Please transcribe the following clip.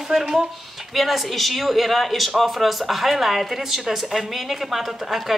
Firmų. Vienas iš jų yra iš Ofros highlighteris, šitas mini, kaip matot,